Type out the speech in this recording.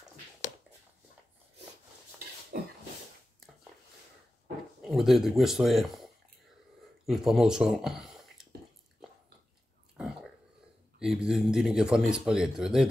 Vedete, questo è il famoso, i dentini che fanno gli spaghetti, vedete?